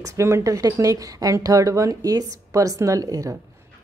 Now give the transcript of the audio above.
Experimental technique, and third one is personal error.